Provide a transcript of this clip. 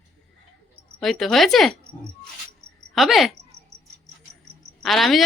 ওই তো হয়েছে, হবে। আর আমি।